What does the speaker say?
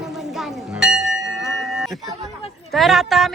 तर आता.